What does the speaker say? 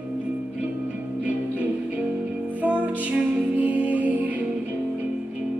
Fortune me.